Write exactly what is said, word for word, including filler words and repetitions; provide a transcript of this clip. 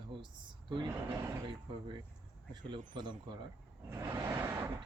House তৈরি করে আপনারা এইভাবে আসলে উৎপাদন করার।